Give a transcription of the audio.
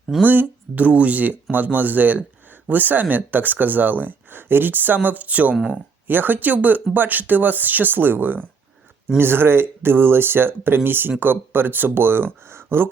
Ми друзі, мадмуазель, ви самі так сказали. І річ саме в цьому. Я хотів би бачити вас щасливою. Міс Грей дивилася прямісінько перед собою.